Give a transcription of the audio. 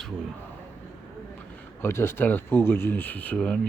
Swój. Chociaż teraz pół godziny ćwiczyłem.